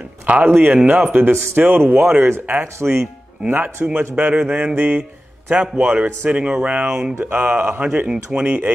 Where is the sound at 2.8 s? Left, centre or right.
Right.